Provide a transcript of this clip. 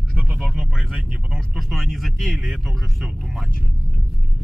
Что-то должно произойти, потому что то, что они затеяли, это уже все too much.